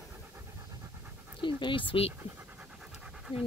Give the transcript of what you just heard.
She's very sweet. Very